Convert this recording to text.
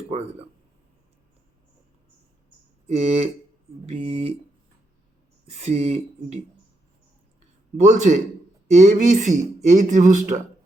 করে দিলাম ABCD। বলছে ABC এই ত্রিভুজটা।